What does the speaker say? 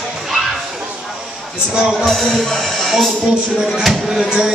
It's about not letting all the bullshit that can happen in a day.